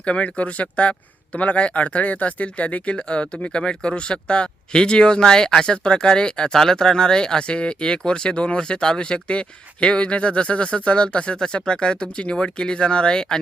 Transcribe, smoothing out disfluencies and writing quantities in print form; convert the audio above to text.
Comment करू शकता. तुम्हाला काही अडथळे येत असतील त्या देखील तुम्ही कमेंट करू शकता. ही जी योजना आहे अशाच प्रकारे चालत राहणार आहे. असे 1 वर्ष 2 वर्षे चालू शकते. हे योजनेचं जसं जसं चालेल तसं तशा प्रकारे तुमची निवड केली जाणार आहे. आणि